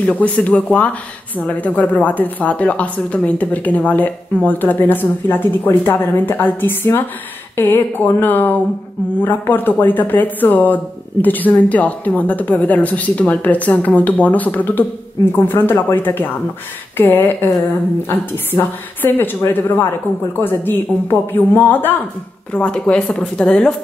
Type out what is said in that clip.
Queste due qua, se non le avete ancora provate, fatelo assolutamente perché ne vale molto la pena, sono filati di qualità veramente altissima e con un rapporto qualità-prezzo decisamente ottimo. Andate poi a vederlo sul sito, ma il prezzo è anche molto buono, soprattutto in confronto alla qualità che hanno, che è altissima. Se invece volete provare con qualcosa di un po' più moda, provate questa, approfittate dell'offerta.